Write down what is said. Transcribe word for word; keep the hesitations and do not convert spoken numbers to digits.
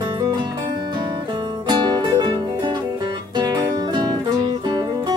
(no speech)